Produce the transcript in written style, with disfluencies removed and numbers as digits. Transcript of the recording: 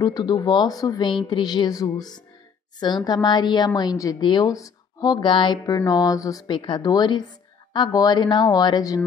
Fruto do vosso ventre, Jesus. Santa Maria, Mãe de Deus, rogai por nós, os pecadores, agora e na hora de